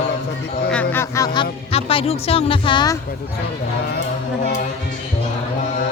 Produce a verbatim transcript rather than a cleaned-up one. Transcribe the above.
สติกเกอร์ เอาเอาเอาเอาเอาไปทุกช่องนะคะ ไปทุกช่องครับ